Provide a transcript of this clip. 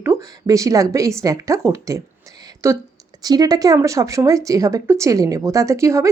একটু বেশি লাগবে এই স্ন্যাকটা করতে। তো চিড়েটাকে আমরা সবসময় যেভাবে একটু চেলে নেব, তাতে কী হবে?